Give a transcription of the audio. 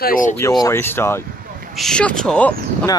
You always start. Shut up! No.